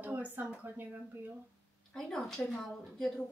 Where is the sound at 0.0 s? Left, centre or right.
Right.